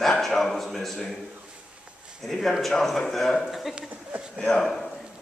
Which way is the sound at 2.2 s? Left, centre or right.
Centre.